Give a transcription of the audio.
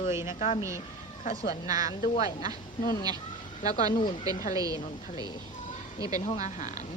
ยนะก็มี สวนน้ำด้วยนะนู่นไง แล้วก็นู่นเป็นทะเลนู่นทะเล นี่เป็นห้องอาหาร